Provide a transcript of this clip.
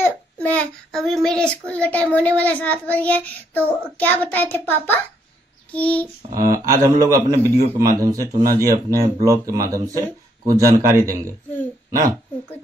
मैं अभी मेरे स्कूल का टाइम होने वाला 7 बज गया। तो क्या बताए थे पापा कि आज हम लोग अपने वीडियो के माध्यम से, टुन्ना जी अपने ब्लॉग के माध्यम से कुछ जानकारी देंगे ना। कुछ।